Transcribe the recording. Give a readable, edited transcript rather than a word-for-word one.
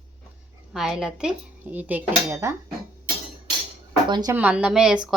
Oil అయితే heat ఎక్కింది కదా, కొంచెం మందమే వేసుకోవాలి.